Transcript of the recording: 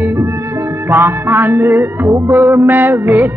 පහන ඔබ මැවෙත්.